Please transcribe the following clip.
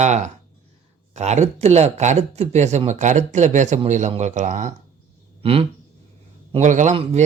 கருத்தில் பேச முடியல உங்களுக்கெல்லாம். உங்களுக்கெல்லாம்.